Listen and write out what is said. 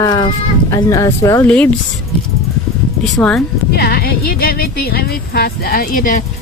And as well, leaves. This one? Yeah, I eat everything. Every part. I eat.